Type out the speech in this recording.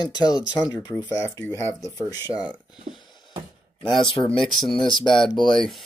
Can't tell it's 100 proof after you have the first shot. And as for mixing this bad boy,